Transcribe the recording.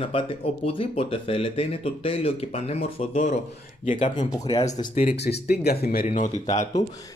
Να πάτε οπουδήποτε θέλετε. Είναι το τέλειο και πανέμορφο δώρο για κάποιον που χρειάζεται στήριξη στην καθημερινότητά του.